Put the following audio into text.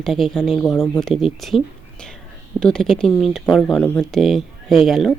এটাকে এখানে গরম হতে দিচ্ছি। 2 থেকে 3 মিনিট পর গরম হতে হয়ে গেল।